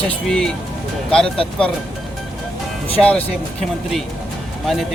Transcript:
यशस्वी, कार्यतत्पर, हुशार असे मुख्यमंत्री मान्य.